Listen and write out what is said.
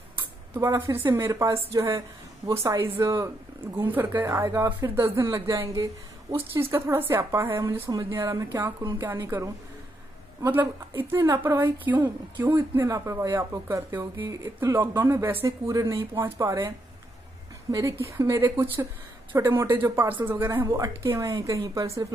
दोबारा फिर से मेरे पास जो है वो साइज घूम फिर कर आएगा, फिर 10 दिन लग जाएंगे। उस चीज़ का थोड़ा स्यापा है, मुझे समझ नहीं आ रहा मैं क्या करूं क्या नहीं करूं। मतलब इतनी लापरवाही क्यों इतनी लापरवाही आप लोग करते हो कि एक तो लॉकडाउन में वैसे कूरियर नहीं पहुंच पा रहे हैं, मेरे कुछ छोटे मोटे जो पार्सल्स वगैरह हैं वो अटके हुए हैं कहीं पर, सिर्फ।